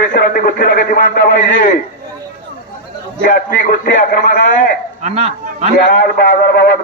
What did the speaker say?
विश्रांती कुस्तीला गतिमानता पाहिजे. ज्याची कुस्ती आक्रमक आहे अण्णा. त्याच बाजारभावात.